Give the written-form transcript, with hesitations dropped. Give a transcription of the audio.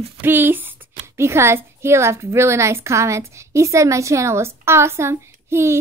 Beast because he left really nice comments. He said my channel was awesome. He